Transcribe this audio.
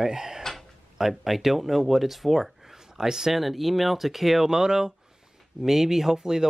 I don't know what it's for. I sent an email to KOMoto. Maybe, hopefully they'll